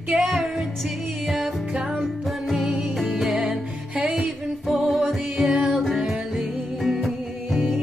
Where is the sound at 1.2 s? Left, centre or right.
Centre.